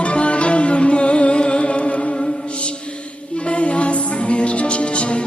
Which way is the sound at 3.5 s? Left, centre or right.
Left.